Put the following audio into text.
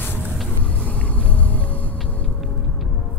(no speech)